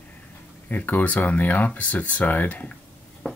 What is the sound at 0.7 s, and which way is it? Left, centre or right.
Speech, left.